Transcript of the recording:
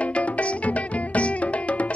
(no speech)